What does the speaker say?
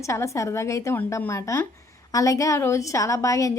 చాలా సరదాగా అయితే ఉంటాం అన్నమాట. అలాగే ఆ రోజు చాలా బాగా ఎంజాయ్.